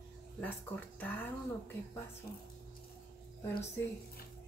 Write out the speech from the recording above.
¿Las cortaron o qué pasó? Pero sí.